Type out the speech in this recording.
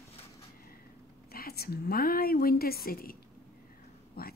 That's my winter city. What?